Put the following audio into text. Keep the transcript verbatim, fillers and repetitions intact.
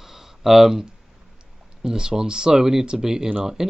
Um, in this one, so we need to be in our